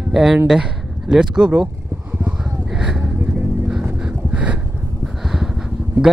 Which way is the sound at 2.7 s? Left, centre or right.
Centre.